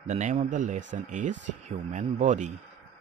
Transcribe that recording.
The name of the lesson is Human Body.